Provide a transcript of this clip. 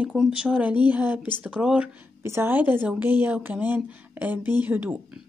يكون بشارة ليها باستقرار، بسعادة زوجية، وكمان بهدوء.